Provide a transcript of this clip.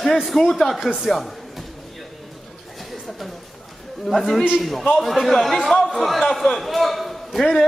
Stehst gut da, Christian. Lass ihn nicht rausrücken, nicht rausrücken lassen. Dreh dich.